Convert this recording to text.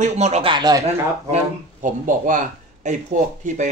หมดโอกาสเลย นั่น ครับผม นั่นผมบอกว่าไอ้พวกที่ไป